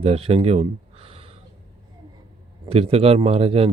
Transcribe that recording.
दर्शन घेऊन तीर्थकार महाराजांच्या.